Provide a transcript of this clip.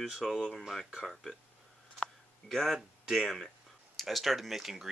Juice all over my carpet. God damn it. I started making